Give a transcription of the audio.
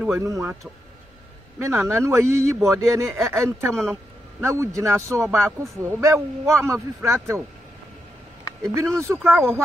W'anum ato. Me nana ne wayiyi bɔɔdeɛ ne ntam no na wogyina so ɔbaakofoɔ wobɛwɔ ama fifiri atew. Ebinom nso koraa wɔ hɔ.